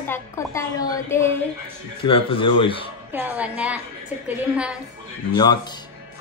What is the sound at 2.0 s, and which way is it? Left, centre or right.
Speech, centre.